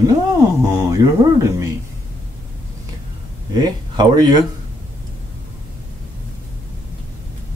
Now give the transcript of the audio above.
No, you're hurting me. Hey, how are you?